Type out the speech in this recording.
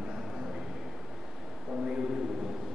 Quando io chiudo.